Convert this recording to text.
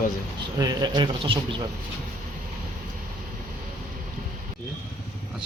11টা 24 বাজে।